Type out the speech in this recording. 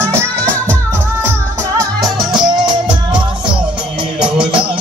સોનીડો.